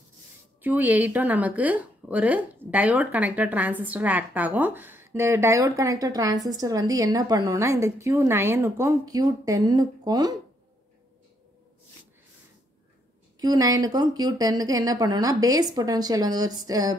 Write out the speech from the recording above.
Q8உம் நமக்கு ஒரு diode connected transistor act ஆகும். இந்த diode connected transistor வந்து என்ன பண்ணும்னா, இந்த Q9க்கும் Q10க்கும் என்ன பண்ணும்னா, பேஸ் பொட்டன்ஷியல் வந்து ஒரு